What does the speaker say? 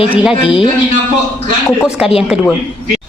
Ready lagi, kukus kali yang kedua.